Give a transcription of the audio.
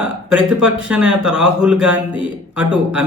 ప్రతిపక్ష నేత రాహుల్ గాంధీ అటు